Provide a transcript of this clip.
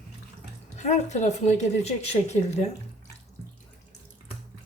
Her tarafına gelecek şekilde.